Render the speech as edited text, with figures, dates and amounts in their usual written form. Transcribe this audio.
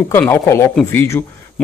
O canal coloca um vídeo.